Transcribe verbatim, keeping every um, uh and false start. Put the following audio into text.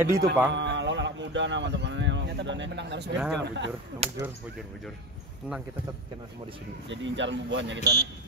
Jadi itu, Bang. Lawan anak muda nah, mantap nih, anak muda nih. Menang terus. Nah, bujur, bujur, bujur, bujur. Tenang, kita tetap kena semua di sini. Jadi incaran bubuhannya kita nih.